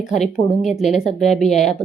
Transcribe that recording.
खारीक फोडून घेतलेल्या सगळ्या बिया या.